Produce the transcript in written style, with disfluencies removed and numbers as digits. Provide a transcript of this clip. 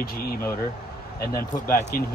GE motor and then put back in